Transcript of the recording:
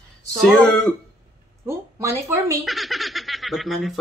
So, See you! Oh, money for me. But money for